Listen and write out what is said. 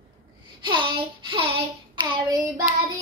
Hey, hey, everybody.